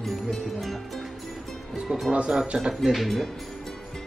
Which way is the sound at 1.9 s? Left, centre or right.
Centre.